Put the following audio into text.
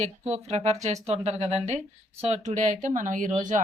ఎక్కువ ప్రిఫర్ చేస్తూ ఉంటారు కదండి. సో టుడే అయితే మనం ఈరోజు.